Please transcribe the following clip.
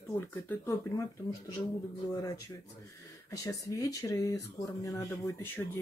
Только это то, понимаю, потому что желудок заворачивается. А сейчас вечер, и скоро мне надо будет еще.